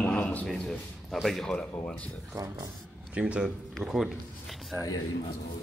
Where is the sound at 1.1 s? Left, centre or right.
Centre.